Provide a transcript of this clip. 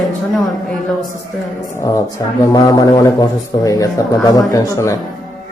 টেনশনে অসুস্থ হয়ে গেছে। আচ্ছা, আপনার মা মানে অনেক অসুস্থ হয়ে গেছে আপনার বাবার টেনশনে।